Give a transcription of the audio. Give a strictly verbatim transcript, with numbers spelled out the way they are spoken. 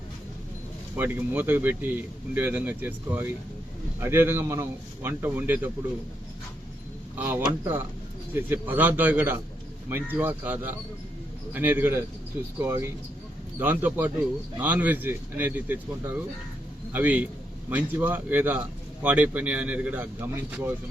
వాటికి మూతలు పెట్టి ఉండే విధంగా చేసుకోవాలి. అదేవిధంగా మనం వంట వండేటప్పుడు ఆ వంట చేసే పదార్థాలు కూడా మంచివా కాదా అనేది కూడా చూసుకోవాలి. దాంతోపాటు నాన్ వెజ్ అనేది తెచ్చుకుంటారు, అవి మంచివా లేదా పాడైపోయినాయా అనేది కూడా గమనించుకోవాల్సిన.